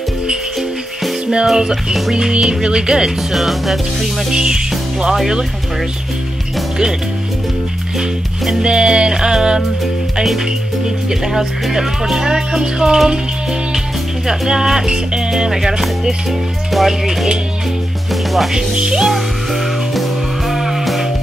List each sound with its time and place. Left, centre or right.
1.3 s speech: centre
3.3 s speech: centre
4.3 s speech: centre
5.1 s speech: centre
8.6 s music: right
11.7 s speech: centre
14.2 s speech: centre
18.1 s music: centre
18.5 s music: centre
19.9 s music: centre